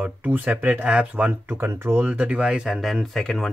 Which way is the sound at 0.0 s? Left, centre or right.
Right.